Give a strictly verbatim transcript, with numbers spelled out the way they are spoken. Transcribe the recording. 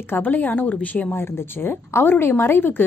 கவலையான ஒரு விஷயமா இருந்துச்சு. அவருடைய மறைவுக்கு.